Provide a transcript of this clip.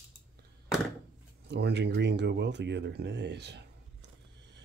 Orange and green go well together. Nice.